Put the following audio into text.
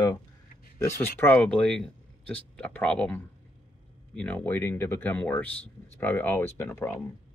So this was probably just a problem, you know, waiting to become worse. It's probably always been a problem.